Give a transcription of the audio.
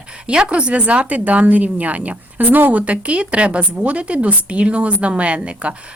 Як розв'язати дане рівняння? Знову таки треба зводити до спільного знаменника.